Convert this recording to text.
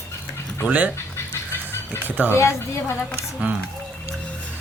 ডলে খেতে হবে। পেঁয়াজ দিয়ে ভাজা করছি। হুম।